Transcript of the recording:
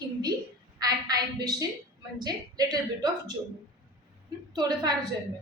Hindi and ein bisschen म्हणजे little bit of German, थोडंफार German.